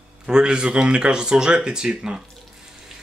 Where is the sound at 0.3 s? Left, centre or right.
Centre.